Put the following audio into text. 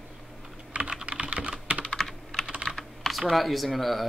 So we're not using an